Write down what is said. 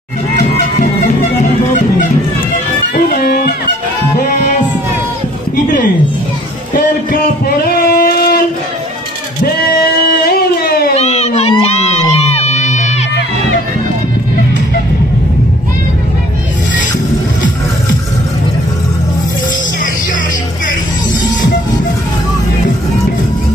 1, 2 y 3. El Caporal de Oro.